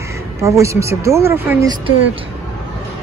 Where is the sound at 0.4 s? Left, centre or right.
Centre.